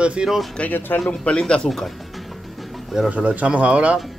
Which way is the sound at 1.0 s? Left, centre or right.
Left.